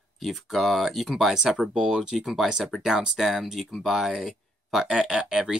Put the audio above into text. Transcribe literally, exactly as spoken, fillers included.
You've got, you can buy separate bowls, you can buy separate down stems, you can buy everything.